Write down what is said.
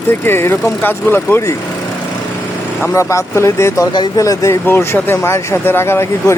থেকে এরকম কাজগুলো করি, আমরা ভাত ফেলে দিই, তরকারি ফেলে দিই, বউর সাথে মায়ের সাথে রাগারাগি করি।